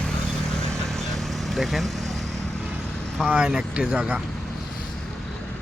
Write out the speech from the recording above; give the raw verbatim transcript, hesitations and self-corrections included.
দেখেন, ফাইন একটি জায়গা।